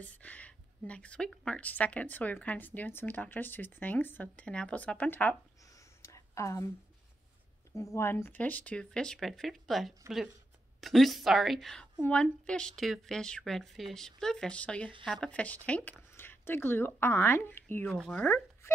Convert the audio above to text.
Next week, March 2nd. So we're kind of doing some Dr. Seuss things. So 10 apples up on top. One fish, two fish, red fish, blue, sorry. One fish, two fish, red fish, blue fish. So you have a fish tank to glue on your